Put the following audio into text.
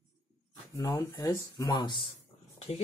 known as mass, ठीक है।